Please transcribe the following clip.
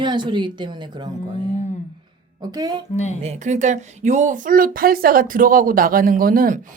소리이기 때문에 그런 거예요. 오케이? 네. 네. 그러니까 요 플룻 84가 들어가고 나가는 거는.